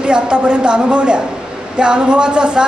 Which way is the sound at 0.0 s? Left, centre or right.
Right.